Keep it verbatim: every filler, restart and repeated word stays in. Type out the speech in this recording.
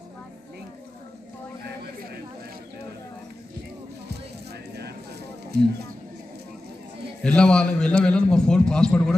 ఎల్ల వాళ్ళ వెళ్ళ వెళ్ళ మా ఫోన్ పాస్వర్డ్ కూడా.